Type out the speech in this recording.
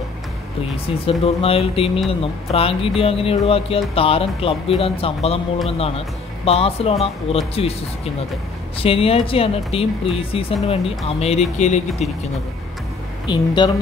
Pre season ടൂർണമെന്റിൽ ടീമിൽ നിന്നും ഫ്രാങ്കി ഡിയോങ്ങിനെ ഒഴിവാക്കിയാൽ താരം ക്ലബ് വിടാൻ സമ്മതം മൂളുമെന്നാണ് ബാഴ്സലോണ ഉറച്ചു വിശ്വസിക്കുന്നത്. ശനിയാഴ്ചയാണ് ടീം പ്രീ സീസണിന് വേണ്ടി അമേരിക്കയിലേക്ക് തിരിക്കുന്നത്. ഇന്റർ.